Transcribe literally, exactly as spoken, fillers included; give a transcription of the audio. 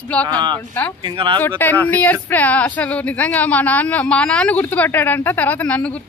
Black అనుకుంటా. So ten years అసలు నిజంగా మా నాన్న మా నాన్న గుర్తుపట్టాడంట, తర్వాత నన్ను గుర్తు.